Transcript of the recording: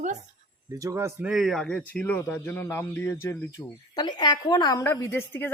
লিচু গাছ নেই, আগে ছিল, তার জন্য নাম দিয়েছে লিচু। তাহলে এখন আমরা বিদেশ থেকে।